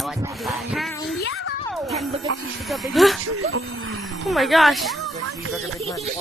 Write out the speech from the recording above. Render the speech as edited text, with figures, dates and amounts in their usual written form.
Yellow! Oh my gosh.